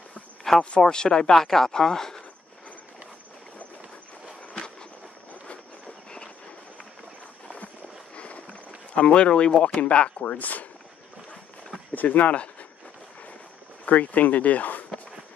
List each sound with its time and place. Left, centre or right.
0.4 s a sound: centre
0.7 s speech: centre
8.9 s speech: left
11.9 s speech: left
13.8 s speech: left